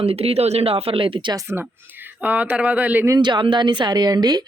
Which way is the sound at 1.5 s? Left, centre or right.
Right.